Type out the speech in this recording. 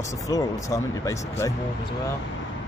The floor all the time, isn't you, basically? It's warm as well.